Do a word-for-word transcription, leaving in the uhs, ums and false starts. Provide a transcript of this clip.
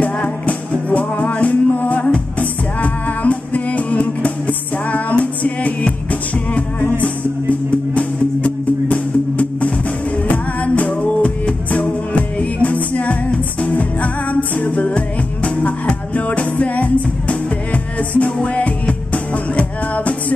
Back, wanting more. It's time I think, it's time we take a chance. And I know it don't make no sense, and I'm to blame. I have no defense. There's no way I'm ever.